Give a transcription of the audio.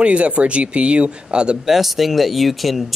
Want to use that for a GPU, the best thing that you can